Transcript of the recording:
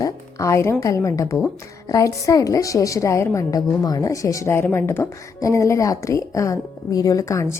ആയിരം കൽ മണ്ഡപവും റൈറ്റ് സൈഡിൽ ശേഷരായർ മണ്ഡപവുമാണ്. ശേഷരായർ മണ്ഡപം ഞാൻ ഇന്നലെ രാത്രി വീഡിയോയിൽ കാണിച്ചു.